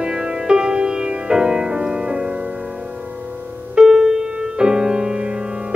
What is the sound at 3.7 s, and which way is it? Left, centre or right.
Music, centre.